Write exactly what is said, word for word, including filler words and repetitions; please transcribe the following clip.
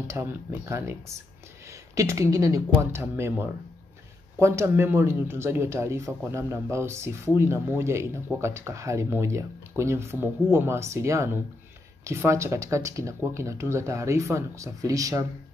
Quantum mechanics. Kitu kingine ni quantum memory. Quantum memory ni utunzaji wa taarifa kwa namna ambayo sifuri na moja inakuwa katika hali moja. Kwenye mfumo huu wa mawasiliano, kifaa cha katikati kinakuwa kinatunza taarifa na kusafirisha.